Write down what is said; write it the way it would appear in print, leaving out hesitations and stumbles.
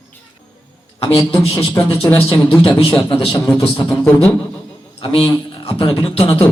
আমি একদম শেষ প্রান্তে চলে আসছি। আমি দুইটা বিষয় আপনাদের সামনে উপস্থাপন করব। আপনারা বিরক্ত না তো?